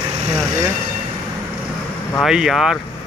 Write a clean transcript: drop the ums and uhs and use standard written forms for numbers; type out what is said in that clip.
यहाँ से भाई यार।